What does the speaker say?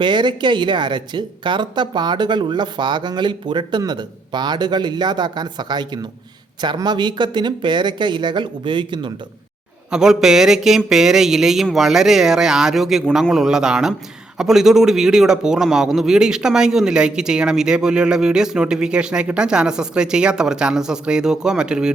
പേരയ്ക്ക ഇല അരച്ച് കറുത്ത പാടുകളുള്ള ഭാഗങ്ങളിൽ പുരട്ടുന്നത് പാടുകൾ ഇല്ലാതാക്കാൻ സഹായിക്കുന്നു. ചർമ്മവീക്കത്തിനും പേരയ്ക്ക ഇലകൾ ഉപയോഗിക്കുന്നുണ്ട്. അപ്പോൾ പേരയ്ക്കയും പേര ഇലയും വളരെയേറെ ആരോഗ്യ ഗുണങ്ങളുള്ളതാണ്. അപ്പോൾ ഇതോടുകൂടി വീഡിയോ ഇവിടെ പൂർണ്ണമാകുന്നു. വീഡിയോ ഇഷ്ടമായെങ്കിൽ ഒന്ന് ലൈക്ക് ചെയ്യണം. ഇതേപോലെയുള്ള വീഡിയോസ് നോട്ടിഫിക്കേഷനായി കിട്ടാൻ ചാനൽ സബ്സ്ക്രൈബ് ചെയ്യാത്തവർ ചാനൽ സബ്സ്ക്രൈബ് ചെയ്ത് വെക്കുക. മറ്റൊരു വീഡിയോ.